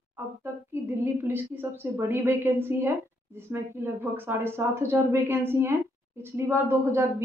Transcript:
अब तक की दिल्ली पुलिस की सबसे बड़ी वैकेंसी है, जिसमें कि लगभग 7,500 वैकेंसी हैं। पिछली बार 2020।